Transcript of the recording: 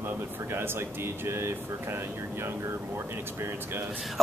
Moment for guys like DJ, for kind of your younger, more inexperienced guys?